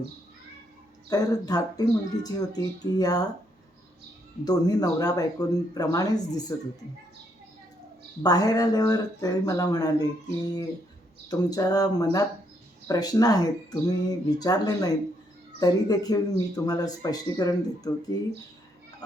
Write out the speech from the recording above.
तर धाकटी मुलगी जी होती ती या दोन्ही नवरा बायकोंप्रमाणेच दिसत होती. बाहेर आल्यावर ते मला म्हणाले की तुमच्या मनात प्रश्न आहेत, तुम्ही विचारले नाहीत, तरी देखील मी तुम्हाला स्पष्टीकरण देतो की.